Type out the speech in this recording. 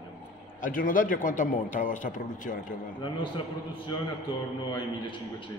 Al giorno d'oggi a quanto ammonta la vostra produzione più o meno? La nostra produzione è attorno ai 1500.